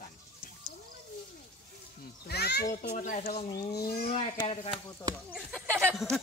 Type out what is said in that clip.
Tukang foto tak iso wong akeh tukang foto kok.